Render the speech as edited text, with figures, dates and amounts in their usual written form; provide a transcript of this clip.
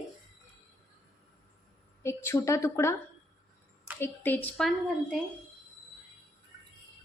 एक छोटा तुकडा, एक तेजपान घालते.